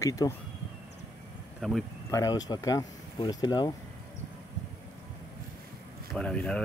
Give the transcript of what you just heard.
Poquito. Está muy parado esto acá, por este lado. Para mirar.